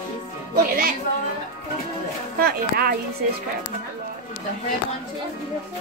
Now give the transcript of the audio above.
Look at that. Huh, yeah, I use this crap a lot. The head one too?